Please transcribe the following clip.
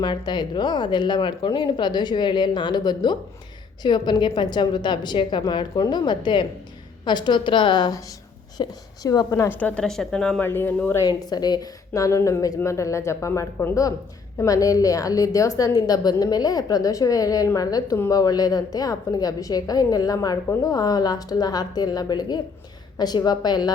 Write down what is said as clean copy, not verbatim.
ಮಾಡ್ತಾಯಿದ್ರು. ಅದೆಲ್ಲ ಮಾಡಿಕೊಂಡು ಇನ್ನು ಪ್ರದೋಷ ವೇಳೆಯಲ್ಲಿ ನಾನು ಬಂದು ಶಿವಪ್ಪನಿಗೆ ಪಂಚಾಮೃತ ಅಭಿಷೇಕ ಮಾಡಿಕೊಂಡು ಮತ್ತು ಅಷ್ಟೋತ್ತರ ಶಿವಪ್ಪನ ಅಷ್ಟೋತ್ತರ ಶತನಾಮಾವಳಿ 108 ಸರಿ ನಾನು ನಮ್ಮ ಯಜಮಾನರೆಲ್ಲ ಜಪ ಮಾಡಿಕೊಂಡು ಮನೆಯಲ್ಲಿ ಅಲ್ಲಿ ದೇವಸ್ಥಾನದಿಂದ ಬಂದ ಮೇಲೆ ಪ್ರದೋಷ ವೇಳೆಯಲ್ಲಿ ಮಾಡಿದ್ರೆ ತುಂಬ ಒಳ್ಳೆಯದಂತೆ. ಅಪ್ಪನಿಗೆ ಅಭಿಷೇಕ ಇನ್ನೆಲ್ಲ ಮಾಡಿಕೊಂಡು ಆ ಲಾಸ್ಟಲ್ಲಿ ಆರತಿ ಎಲ್ಲ ಬೆಳಗಿ ಆ ಶಿವಪ್ಪ ಎಲ್ಲ.